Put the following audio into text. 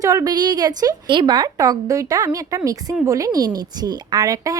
জল বেরিয়ে গেছে। এবার টক দইটা আমি একটা মিক্সিং বলে নিয়ে নিচ্ছি। আর একটা